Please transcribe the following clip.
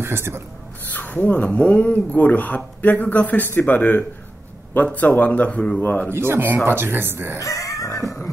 フェスティバル。そうなんだ。モンゴル800がフェスティバル What's a Wonderful World。いいじゃん、モンパチフェスで。